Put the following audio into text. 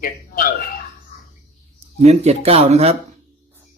79 เน้น79นะครับ